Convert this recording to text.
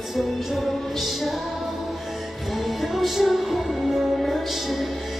从中笑，待到生活落满时。